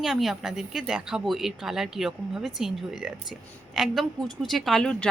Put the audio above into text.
আমি আপনাদেরকে দেখাবো এর কালার কীরকমভাবে চেঞ্জ হয়ে যাচ্ছে। একদম কুচকুচে কালো।